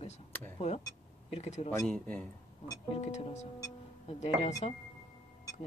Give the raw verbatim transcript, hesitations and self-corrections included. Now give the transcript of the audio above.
그래서 네. 보여? 이렇게 들어서. 많이 예. 어, 이렇게 들어서 내려서.